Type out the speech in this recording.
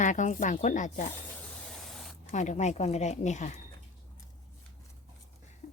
ของบางคนอาจจะ ห้อยดอกไม้ก่อนก็ได้นี่ค่ะ